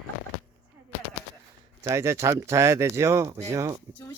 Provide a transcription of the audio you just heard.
자, 이제 자야 되죠? 그죠?